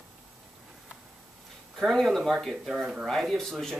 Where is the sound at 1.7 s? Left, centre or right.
Centre.